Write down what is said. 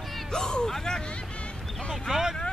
Come on, George.